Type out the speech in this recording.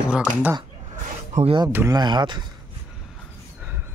पूरा गंदा हो गया, अब धुलना है हाथ।